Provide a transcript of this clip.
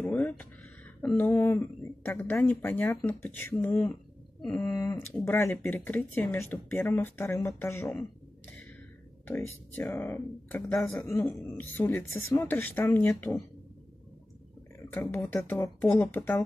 Но тогда непонятно, почему убрали перекрытие между первым и вторым этажом. То есть, когда, ну, с улицы смотришь, там нету как бы вот этого пола потолка.